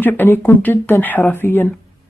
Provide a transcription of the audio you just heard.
يجب أن يكون جدا حرفيا.